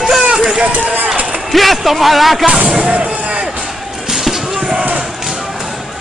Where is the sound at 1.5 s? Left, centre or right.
Centre.